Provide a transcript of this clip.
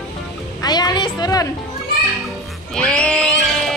Ayo Alis turun. Yeay.